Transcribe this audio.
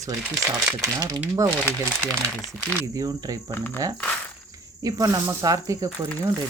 வரைக்கும் சாப்பிட்டுக்கலாம். ரொம்ப ஒரு ஹெல்த்தியான ரெசிபி, இதையும் ட்ரை பண்ணுங்கள். இப்போ நம்ம கார்த்திகை பொரியும் ரெடி.